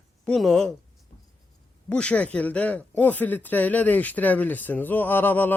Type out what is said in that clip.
Bunu bu şekilde o filtreyle değiştirebilirsiniz. O arabalar.